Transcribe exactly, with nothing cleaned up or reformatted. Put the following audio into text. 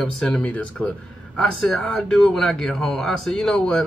Sending me this clip. I said, I'll do it when I get home. I said, you know what?